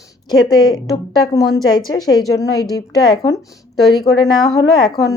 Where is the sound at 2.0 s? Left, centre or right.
Centre.